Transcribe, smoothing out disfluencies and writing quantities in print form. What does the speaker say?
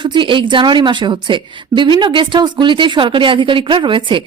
এই জানুয়ারি মাসে হচ্ছে। বিভিন্ন গেস্ট হাউসগুলিতে সরকারি আধিকারিকরা রয়েছে।